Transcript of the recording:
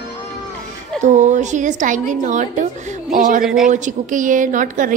तो she just tying the knot और वो चीकू के ये नॉट कर रही।